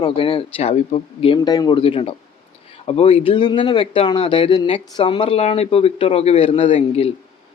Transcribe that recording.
റോക്കിന് ചാവി ഇപ്പോൾ game time കൊടുത്തിട്ടുണ്ടാവും. അപ്പോൾ ഇതിൽ നിന്ന് തന്നെ വ്യക്തമാണ്, അതായത് നെക്സ്റ്റ് സമ്മറിലാണ് ഇപ്പോൾ വിക്ടർ റോക്കെ വരുന്നതെങ്കിൽ.